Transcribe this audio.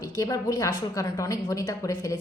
এবার বলি আসল কারণটা, অনেক ভনিতা করে ফেলেছি।